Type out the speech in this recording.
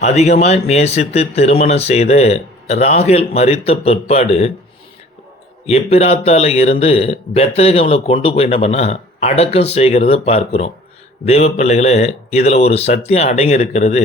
அதிகமாக நேசித்து திருமணம் செய்த ராகேல் மரித்த பிற்பாடு எப்பிராத்தால இருந்து பெத்லகேமில் கொண்டு போய் என்ன பண்ணால் அடக்கம் செய்கிறத பார்க்கிறோம். தேவ பிள்ளைகளே, இதில் ஒரு சத்தியம் அடங்கி இருக்கிறது.